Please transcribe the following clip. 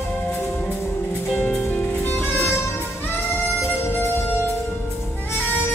(no speech)